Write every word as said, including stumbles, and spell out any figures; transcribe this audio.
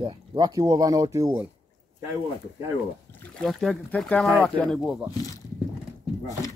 Yeah, rock you over now to the hole. Carry over, carry over. Just take, take time and rock you and go over. Right.